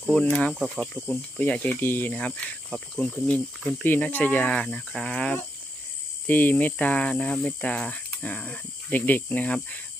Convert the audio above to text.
คุณนะครับขอขอบพระคุณผู้ใหญ่ใจดีนะครับ ขอบพระคุณคุณพี่นัชยานะครับ ที่เมตตานะครับเมตตา เด็กๆนะครับ